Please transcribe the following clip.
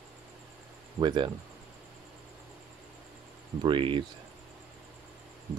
Within. Breathe.